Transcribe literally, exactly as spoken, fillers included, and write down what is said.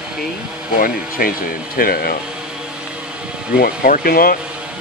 Okay. Boy, I need to change the antenna out. You want parking lot?